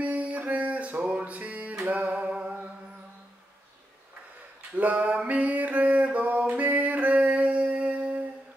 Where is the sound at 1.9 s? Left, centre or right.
Right.